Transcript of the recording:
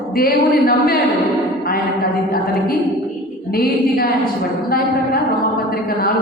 దేవుని నమ్మాడు. ఆయనకు అది అతనికి నీతిగా ఎంచబడింది. ఇప్పుడు అక్కడ రోమపత్రిక 4.